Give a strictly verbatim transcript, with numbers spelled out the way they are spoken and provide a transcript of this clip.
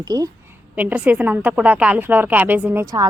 Winter season అంతా కూడా cauliflower, క్యాబేజీని చాలా.